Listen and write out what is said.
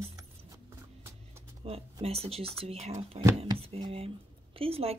What messages do we have for them, Spirit? Please like.